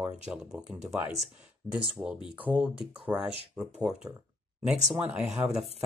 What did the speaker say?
Jailbroken device. This will be called the CrashReporter. Next one, I have the